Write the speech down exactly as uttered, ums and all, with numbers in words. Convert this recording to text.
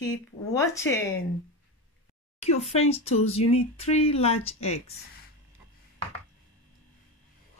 Keep watching. Make your French toast, you need three large eggs.